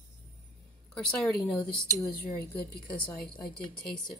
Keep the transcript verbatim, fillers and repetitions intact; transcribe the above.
Of course, I already know the stew is very good because I, I did taste it.